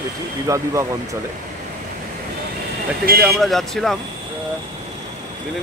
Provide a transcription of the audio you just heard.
এটি বিবাদীবাগ অঞ্চলে। প্র্যাকটিক্যালি আমরা যাচ্ছিলাম।